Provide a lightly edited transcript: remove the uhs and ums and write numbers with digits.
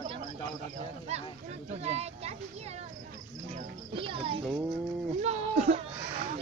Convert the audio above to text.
Plub.